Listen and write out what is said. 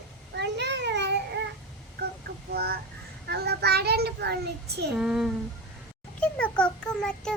ஒன்னு கொக்கு போ அங்க பறந்து போனுச்சு. இந்த கொக்கு மட்டும்.